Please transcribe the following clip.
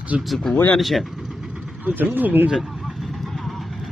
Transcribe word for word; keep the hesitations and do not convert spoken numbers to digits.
这这国家的钱，这政府工程。